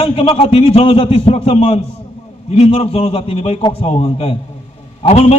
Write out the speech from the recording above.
Kwmakha tini Jonojati Suraksha Manch, tini norok jonojati ni bai kok sao hwnkhe. Aboni bai.